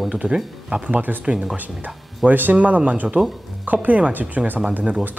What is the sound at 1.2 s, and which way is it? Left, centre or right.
Speech, right.